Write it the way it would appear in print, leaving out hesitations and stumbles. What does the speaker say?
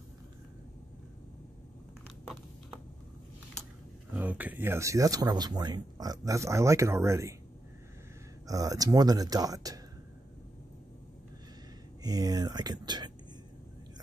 Okay, yeah, see, that's what I was wanting. I like it already. It's more than a dot. And I can